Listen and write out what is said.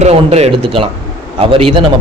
ஒன்றை எடுத்துக்கலாம். அவர் இதை நம்ம.